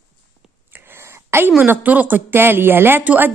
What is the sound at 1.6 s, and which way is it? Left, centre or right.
A woman's voice, right.